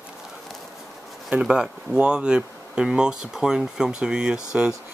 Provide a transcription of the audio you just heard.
In the back, one of the most important films of the year says.